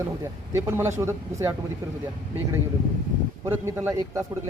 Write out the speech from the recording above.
होत्या, ते पण मला शोधत दुसऱ्या ऑटोमध्ये फिरत होत्या, मी इकडे गेलो म्हणून. परत मी त्यांना एक तास हुडकले.